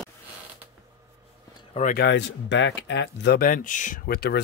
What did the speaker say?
All right, guys, back at the bench with the